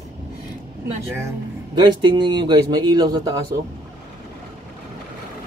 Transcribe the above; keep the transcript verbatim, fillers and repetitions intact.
Mushroom. Guys, tingnan niyo guys, may ilaw sa taas oh.